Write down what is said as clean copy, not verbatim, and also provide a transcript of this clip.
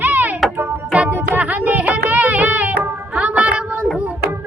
জাদু জাহানে রে আমার বন্ধু।